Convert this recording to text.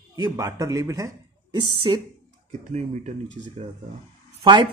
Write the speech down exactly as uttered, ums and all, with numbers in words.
ये water level है, इससे कितने मीटर नीचे से करा था, फाइव।